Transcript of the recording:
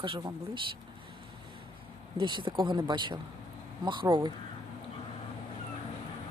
Покажу вам ближче. Я ще такого не бачила. Махровий.